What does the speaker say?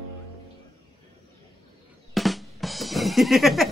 (no speech)